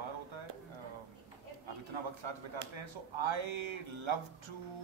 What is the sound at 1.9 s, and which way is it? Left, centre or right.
Speech, right.